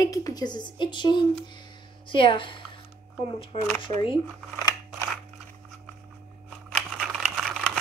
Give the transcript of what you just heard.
Because it's itching. So yeah, one more time I'll show you.